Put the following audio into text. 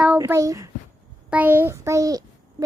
เราไป